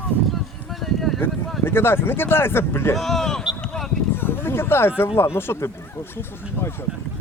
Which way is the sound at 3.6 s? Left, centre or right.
Centre.